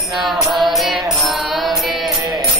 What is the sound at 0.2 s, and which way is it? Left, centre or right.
Mantra, centre.